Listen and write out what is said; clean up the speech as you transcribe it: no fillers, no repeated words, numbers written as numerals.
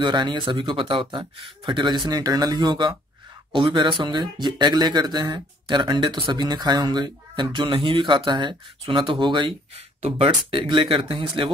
दौरान ये सभी को पता होता है। फर्टिलाइजेशन इंटरनल ही होगा। ओविपेरस होंगे, ये एग ले करते हैं। यार अंडे तो सभी ने खाए होंगे, यार जो नहीं भी खाता है सुना तो होगा ही। तो बर्ड्स एग ले करते हैं, इसलिए वो।